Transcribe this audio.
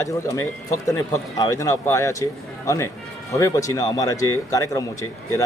આજરોજ અમે ફક્ત ને ફક્ત આવેદન આપવા આવ્યા છે અને હવે પછીના અમારા જે કાર્યક્રમો છે એ.